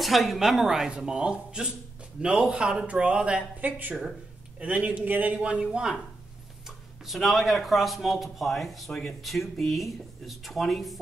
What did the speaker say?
That's how you memorize them all. Just know how to draw that picture, and then you can get any one you want. So now I got to cross multiply. So I get 2b is 24.